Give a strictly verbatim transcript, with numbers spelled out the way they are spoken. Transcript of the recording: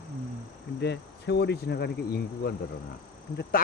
음. 근데 세월이 지나가니까 인구가 늘어나. 근데 땅.